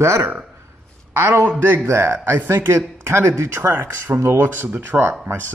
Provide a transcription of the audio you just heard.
Better. I don't dig that. I think it kind of detracts from the looks of the truck myself.